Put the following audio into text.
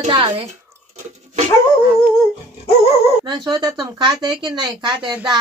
दाल है। मैंने सोचा तुम खाते हैं कि नहीं खाते हैं। दाल।